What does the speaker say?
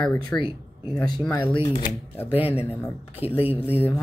Retreat. You know, she might leave and abandon him or leave him.